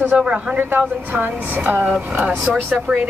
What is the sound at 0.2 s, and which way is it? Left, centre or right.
Speech, centre.